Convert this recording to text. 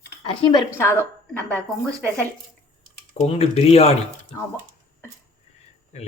அரிசி பருப்பு சாதம் நம்ம கொங்கு ஸ்பெஷல். கொங்கு பிரியாணி. ஆமாம்.